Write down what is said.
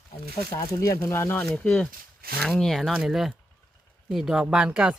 อันภาษาทุเรียนเพิ่นว่าเนาะนี่คือหางแหน่เนาะนี่เลย นี่ดอกบาน